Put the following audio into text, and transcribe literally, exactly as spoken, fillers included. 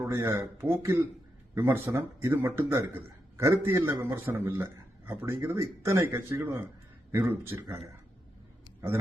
போக்கில் விமர்சனம் இது மட்டும்தான் இருக்குது, கருத்தியல்ல விமர்சனம் இல்லை அப்படிங்கிறது இத்தனை கட்சிகளும் நிரூபிச்சிருக்காங்க.